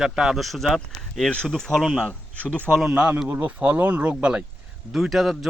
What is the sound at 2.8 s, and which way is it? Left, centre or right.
A man's voice, centre.